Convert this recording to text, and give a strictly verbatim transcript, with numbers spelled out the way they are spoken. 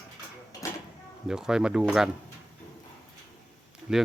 เดี๋ยวค่อยมาดูกัน